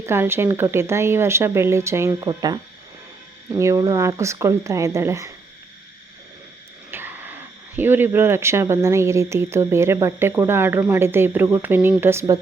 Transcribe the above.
ಕಾಲು chain ಕೊಟ್ಟಿದ್ದ, ಈ ವರ್ಷ ಬೆಳ್ಳಿ ಚೈನ್ ಕೊಟ್ಟ. ಇವಳು ಹಾಕಿಸ್ಕೊಳ್ತಾ ಇದ್ದಾಳೆ. ಇವರಿಬ್ಬರು ರಕ್ಷಾಬಂಧನ ಈ ರೀತಿ ಇತ್ತು. ಬೇರೆ ಬಟ್ಟೆ ಕೂಡ ಆರ್ಡ್ರ್ ಮಾಡಿದ್ದೆ, ಇಬ್ರಿಗೂ ಟ್ವಿನ್ನಿಂಗ್ ಡ್ರೆಸ್.